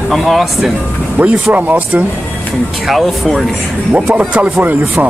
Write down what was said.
I'm Austin. Where you from, Austin? From California. What part of California are you from?